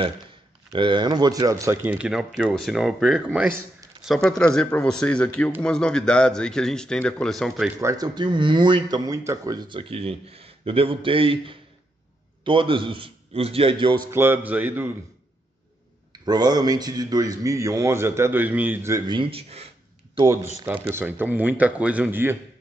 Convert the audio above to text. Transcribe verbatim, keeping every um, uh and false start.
É, eu não vou tirar do saquinho aqui não, porque eu, senão eu perco, mas só para trazer para vocês aqui algumas novidades aí que a gente tem da coleção três quartos. Eu tenho muita, muita coisa disso aqui, gente. Eu devo ter aí todos os, os G I. Joe's Clubs aí do provavelmente de dois mil e onze até dois mil e vinte, todos, tá, pessoal? Então muita coisa um dia.